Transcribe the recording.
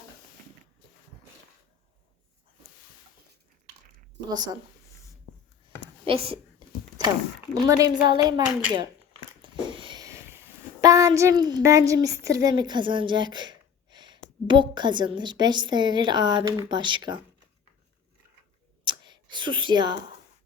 Bu da sana. Ve tamam. Bunları imzalayın, ben gidiyorum. Bence Mr. Demi kazanacak. Bok kazanır. 5 senedir abim başkan. Sus ya.